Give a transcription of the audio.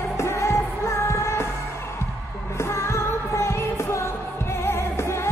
This life? How painful is